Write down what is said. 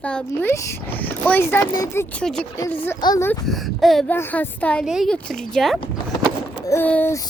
Hastalanmış. O yüzden dedi çocuklarınızı alın. Ben hastaneye götüreceğim.